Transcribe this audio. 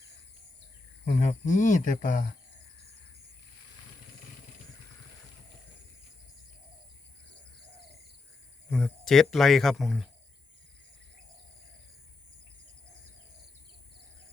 คุณครับนี่แต่ปลา ครับ7 ไร่ครับหมองนี้